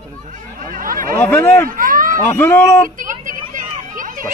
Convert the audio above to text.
Aferin. Aferin oğlum. Gitti gitti gitti. Gitti.